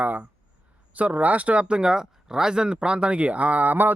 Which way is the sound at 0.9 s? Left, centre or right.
Right.